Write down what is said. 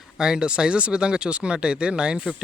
And sizes విధంగా చూసుకున్నట్టయితే 950.